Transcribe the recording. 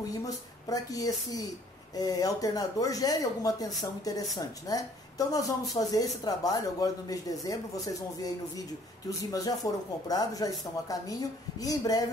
Ímãs para que esse alternador gere alguma tensão interessante, né? Então nós vamos fazer esse trabalho agora no mês de dezembro. Vocês vão ver aí no vídeo que os ímãs já foram comprados, já estão a caminho e em breve.